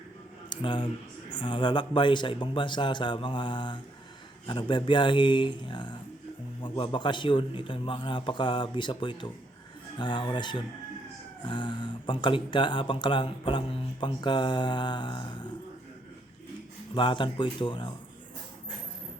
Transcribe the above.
Naglalakbay sa ibang bansa, sa mga nagbabiyahe, kung magbabakasyon, ito napakabisa po ito na orasyon. Pangkaligta, pangkalang, palang pangka bahatan po ito.